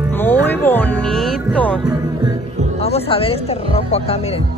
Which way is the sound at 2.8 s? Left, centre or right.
Left.